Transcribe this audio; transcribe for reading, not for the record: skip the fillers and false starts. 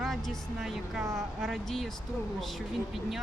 Радісна, яка радіє з того, що він підняв.